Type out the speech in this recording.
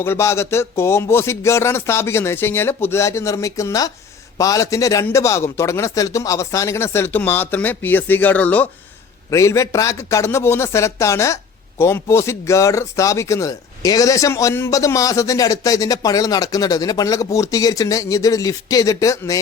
മുകൾ ഭാഗത്ത് കോമ്പോസിറ്റ് ഗേർഡറാണ് സ്ഥാപിക്കുന്നത്. വെച്ച് കഴിഞ്ഞാൽ പുതുതായിട്ട് നിർമ്മിക്കുന്ന പാലത്തിന്റെ രണ്ട് ഭാഗവും, തുടങ്ങുന്ന സ്ഥലത്തും അവസാനിക്കുന്ന സ്ഥലത്തും മാത്രമേ PSC girder ഉള്ളൂ. റെയിൽവേ ട്രാക്ക് കടന്നു പോകുന്ന സ്ഥലത്താണ് കോമ്പോസിറ്റ് ഗേർഡർ സ്ഥാപിക്കുന്നത്. ഏകദേശം 9 മാസത്തിന്റെ അടുത്ത ഇതിന്റെ പണികൾ നടക്കുന്നുണ്ട്. ഇതിന്റെ പണികളൊക്കെ പൂർത്തീകരിച്ചിട്ടുണ്ട്. ഇനി ഇത് ലിഫ്റ്റ് ചെയ്തിട്ട്